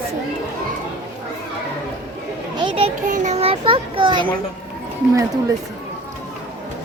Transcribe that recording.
এই দেখেন আমার পপকর্ন। হ্যাঁ, তুলেছি।